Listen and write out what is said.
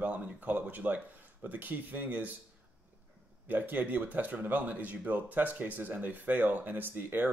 Development, you can call it what you like. But the key thing is, the key idea with test-driven development is you build test cases and they fail, and it's the error.